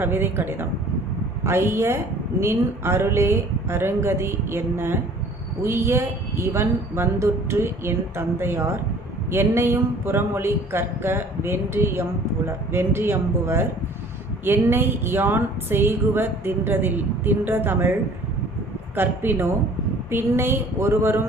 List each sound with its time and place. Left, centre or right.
0.0 s speech: right
18.9 s speech: right